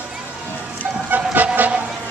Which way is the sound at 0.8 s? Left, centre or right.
Right.